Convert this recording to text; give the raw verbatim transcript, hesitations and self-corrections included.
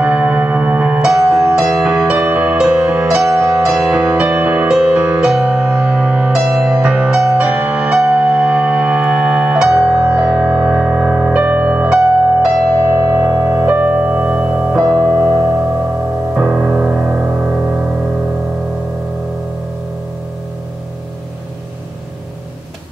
(no speech)